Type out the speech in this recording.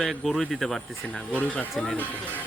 গরুই দিতে পারতেছি না, গরুই পাচ্ছি না এরকম।